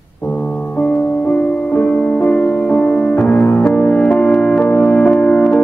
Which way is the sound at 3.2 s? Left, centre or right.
Left.